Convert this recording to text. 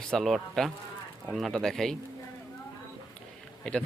সালোয়ারটা, ওড়নাটা দেখাই। এটা।